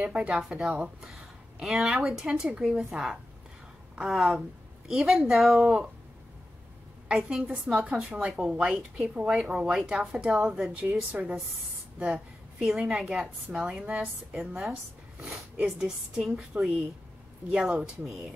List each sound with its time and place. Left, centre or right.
0.0 s a woman's voice: centre
1.6 s a woman's voice: centre
7.1 s a woman's voice: centre
7.6 s a woman's voice: centre
10.7 s a woman's voice: right
12.0 s a sound: right
12.6 s a woman's voice: centre
16.2 s a woman's voice: centre
17.5 s a woman's voice: centre